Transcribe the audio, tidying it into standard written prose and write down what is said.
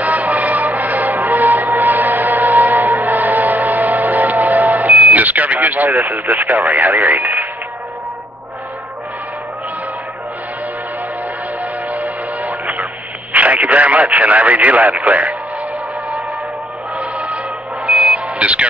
Discovery Houston. This is Discovery. How do you read? Thank you very much, and I read you loud and clear. Discovery.